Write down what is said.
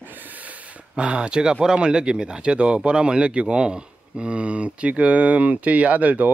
아, 제가 보람을 느낍니다. 저도 보람을 느끼고, 지금 저희 아들도.